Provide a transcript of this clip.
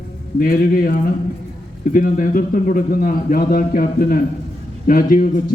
നേരുകയാണ്. ഇതിന് നേതൃത്വം കൊടുക്കുന്ന ജാഥ ക്യാപ്റ്റന് രാജീവ് കൊച്ചു.